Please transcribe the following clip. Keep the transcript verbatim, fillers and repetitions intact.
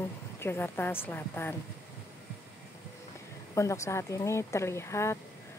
Jakarta Selatan. Untuk saat ini terlihat.